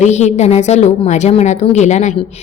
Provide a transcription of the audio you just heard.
तरीही धनाचा लोभ माझ्या मनातून गेला नाही.